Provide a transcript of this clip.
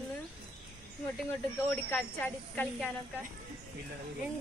ഇങ്ങോട്ടും ഇങ്ങോട്ടും ഓടിക്കാ ചാടി കളിക്കാനൊക്കെ.